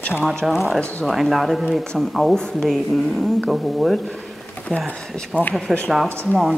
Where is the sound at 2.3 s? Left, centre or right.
Centre.